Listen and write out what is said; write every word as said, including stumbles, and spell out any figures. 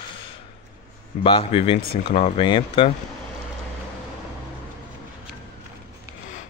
Barbie vinte e cinco e noventa.